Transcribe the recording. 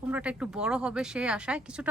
কুমড়াটা একটু বড় হবে সেই আশায় কিছুটা।